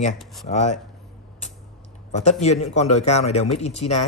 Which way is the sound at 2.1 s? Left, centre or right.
Left.